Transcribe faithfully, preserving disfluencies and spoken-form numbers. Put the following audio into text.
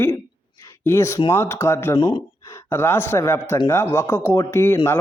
ఈ స్మార్ట్ కార్డులను రాష్ట్ర వ్యాప్తంగా ఒక కోటి నలభై.